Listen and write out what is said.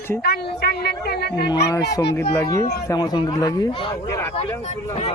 মা সঙ্গীত লাগিয়ে, শ্যামা সঙ্গীত লাগিয়ে।